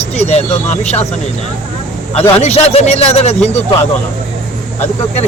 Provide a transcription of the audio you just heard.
ಇದೆ, ಅದೊಂದು ಅನುಶಾಸನ ಇದೆ. ಅದು ಅನುಶಾಸನ ಇಲ್ಲ ಅಂದರೆ ಅದು ಹಿಂದುತ್ವ ಆಗೋಲ್ಲ. ಅದಕ್ಕೋಸ್ಕರ.